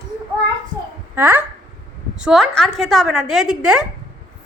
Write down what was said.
হ্যাঁ শোন, আর খেতে হবে না, দে এদিক দে।